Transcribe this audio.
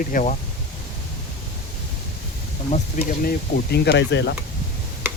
ठेवा. मस्तपैकी आपण कोटिंग करायचं याला.